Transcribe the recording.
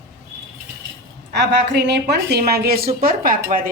આ ભાખરીને પણ ધીમા ગેસ ઉપર પાકવા દે.